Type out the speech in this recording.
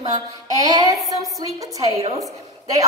And some sweet potatoes. They